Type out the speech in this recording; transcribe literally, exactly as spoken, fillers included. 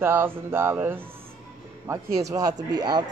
thousand dollars. My kids will have to be out.